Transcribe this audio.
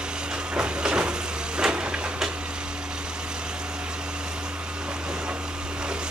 (no speech)